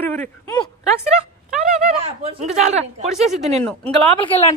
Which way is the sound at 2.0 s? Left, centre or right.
Right.